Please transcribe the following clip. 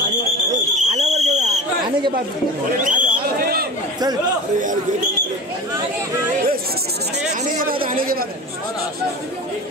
आल्यावर घेऊया, आने के बाद. चल, आने के बाद, आने के बाद.